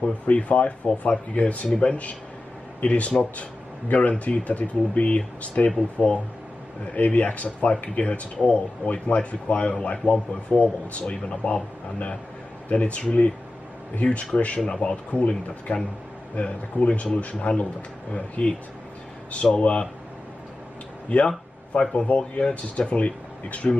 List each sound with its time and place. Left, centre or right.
0.0 s speech: left
21.9 s speech: left